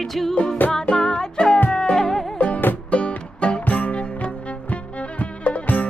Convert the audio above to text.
To find my trail.